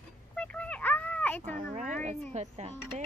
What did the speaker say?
Quickly! Ah, it's on All right, let's put that there.